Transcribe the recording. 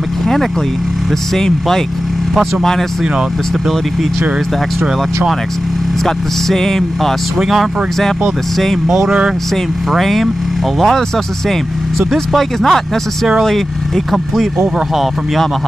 Mechanically the same bike, plus or minus, you know, the stability features, the extra electronics. It's got the same swingarm, for example, the same motor, same frame. A lot of the stuff's the same. So this bike is not necessarily a complete overhaul from Yamaha.